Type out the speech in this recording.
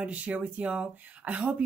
To share with y'all. I hope you